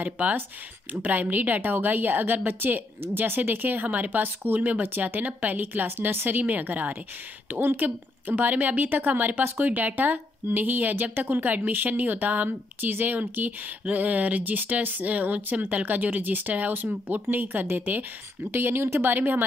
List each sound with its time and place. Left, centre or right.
0.0 s a woman's voice: right
6.4 s a woman's voice: right